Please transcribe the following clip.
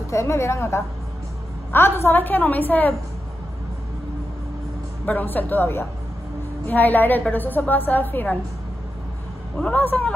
Ustedes me vieran acá. Ah, tú sabes que no me hice bronzer todavía. Ni highlighter, pero eso se puede hacer al final. Uno lo hace en el